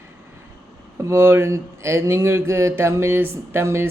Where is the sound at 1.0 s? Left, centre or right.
Right.